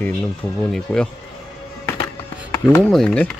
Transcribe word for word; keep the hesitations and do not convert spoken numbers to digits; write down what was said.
있는 부분이고요. 요것만 있네?